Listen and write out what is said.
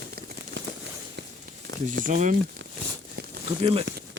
Cześć czołem. Kopiemy.